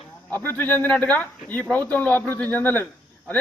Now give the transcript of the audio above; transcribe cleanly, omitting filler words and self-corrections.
అభివృద్ధి చెందినట్టుగా ఈ ప్రభుత్వంలో అభివృద్ధి చెందలేదు. అదే.